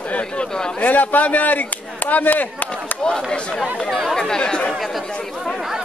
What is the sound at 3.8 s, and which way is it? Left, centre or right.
Speech, centre.